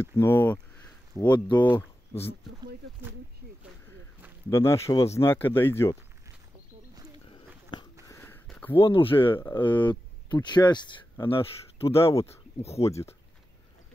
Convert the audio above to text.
Но вот до нашего знака дойдет. Так вон уже ту часть, она ж туда вот уходит.